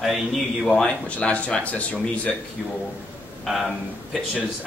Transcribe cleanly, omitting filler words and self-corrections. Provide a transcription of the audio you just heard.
A new UI which allows you to access your music, your pictures.